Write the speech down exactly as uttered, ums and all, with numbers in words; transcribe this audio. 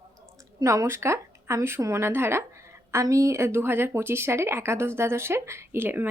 নমস্কার, আমি সুমনা ধারা। আমি দু হাজার পঁচিশ সালের একাদশ দ্বাদশের ইলে।